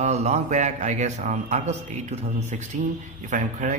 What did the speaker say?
Long back, I guess on August 8, 2016, if I am correct.